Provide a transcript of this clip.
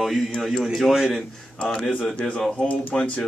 You enjoy it, and there's a whole bunch